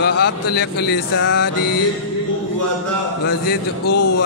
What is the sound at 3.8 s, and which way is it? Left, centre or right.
Speech, left.